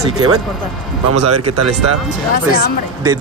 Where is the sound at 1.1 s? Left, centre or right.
Right.